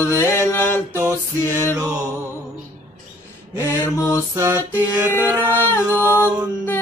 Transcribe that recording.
Del alto cielo, hermosa tierra donde.